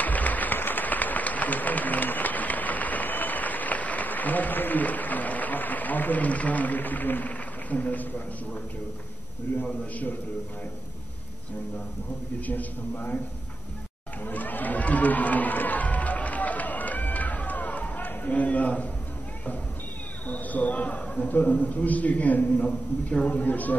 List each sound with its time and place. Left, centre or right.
0.0 s a sound: left
9.5 s a man's voice: left
12.4 s a man's voice: left
14.2 s a sound: left
20.2 s a man's voice: left
22.6 s a man's voice: left